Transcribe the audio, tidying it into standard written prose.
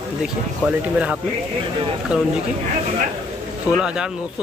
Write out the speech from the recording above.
देखिए क्वालिटी मेरे हाथ में कलौंजी की 16,900।